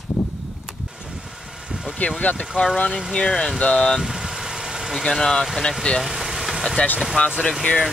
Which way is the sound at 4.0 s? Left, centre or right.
Centre.